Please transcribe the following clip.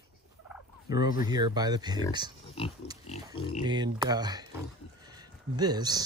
They're over here by the pigs. And this